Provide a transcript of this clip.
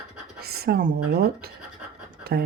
Samolot.